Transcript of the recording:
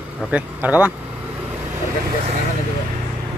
Oke, harga Bang? Harga 3,5 itu, Pak.